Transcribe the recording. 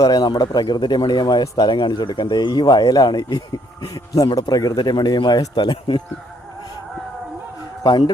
പറയാം, നമ്മുടെ പ്രകൃതി രമണീയമായ സ്ഥലം കാണിച്ചു കൊടുക്കാൻ. ഈ വയലാണ് നമ്മുടെ പ്രകൃതി രമണീയമായ സ്ഥലം. പണ്ട്.